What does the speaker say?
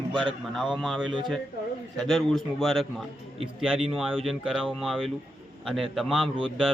મુબારક મનાવવામાં આવેલો છે. સદર ઉર્સ મુબારકમાં ઇફતારીનું આયોજન કરાવવામાં આવેલું અને તમામ રોજદાર.